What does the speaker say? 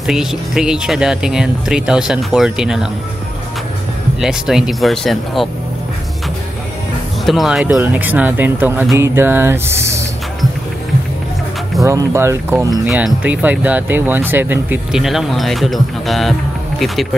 3.8 siya dati, ngayon 3,040 na lang. Less 20% off. Ito mga idol, next natin tong Adidas Rombalcom. Yan, 3.5 dati, 1,750 na lang mga idol, oh. Naka 50%